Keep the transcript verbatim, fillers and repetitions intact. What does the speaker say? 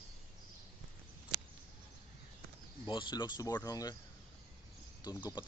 बहुत से लोग सुबह उठे होंगे तो उनको पता।